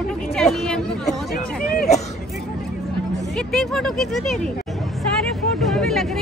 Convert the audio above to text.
Photo खिंचा ली है, हमको बहुत अच्छा लगा। कितनी फोटो खींचू तेरी? सारे फोटो हमें लग रहे।